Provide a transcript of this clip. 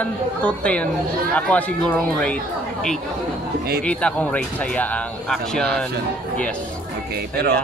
1 to 10, ako sigurong rate 8. 8. 8 akong rate sa iya ang action. Action. Yes. Okay, pero